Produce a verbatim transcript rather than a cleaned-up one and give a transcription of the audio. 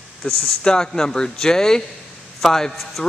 This is stock number J five three.